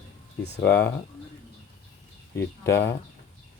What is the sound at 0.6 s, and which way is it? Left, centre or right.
Speech, centre.